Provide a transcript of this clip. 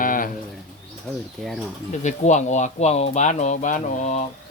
เออ เขาเอิ้นแกเนาะ จะกว้างออก กว้างออก บานออก บานออก